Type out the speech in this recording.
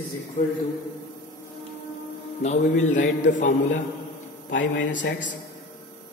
Is equal to, now we will write the formula pi minus x.